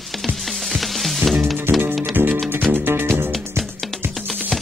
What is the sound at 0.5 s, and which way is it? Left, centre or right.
Music, centre.